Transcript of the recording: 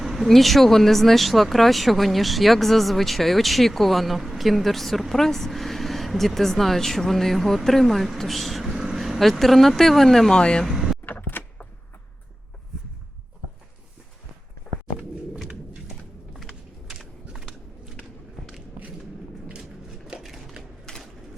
Нічого не знайшла кращого, ніж як зазвичай. Очікувано. Кіндер-сюрприз. Діти знають, що вони його отримають, тож альтернативи немає.